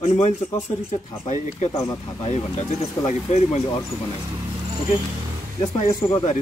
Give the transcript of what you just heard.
अनि मैले चाहिँ कसरी चाहिँ थाहा पाएँ, एकैतालमा थाहा पाएँ भन्दा चाहिँ त्यसको लागि फेरि मैले अर्को बनाएको छु। ओके, यसमा यसो गर्दाखेरि।